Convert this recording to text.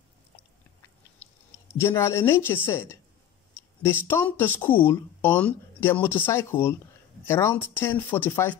General Enenche said they stormed the school on their motorcycle around 10:45.